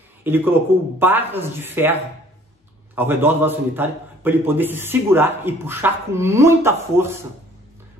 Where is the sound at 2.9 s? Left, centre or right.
Centre.